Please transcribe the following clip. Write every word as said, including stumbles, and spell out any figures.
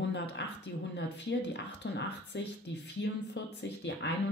hundertacht, die hundertvier, die achtundachtzig, die vierundvierzig, die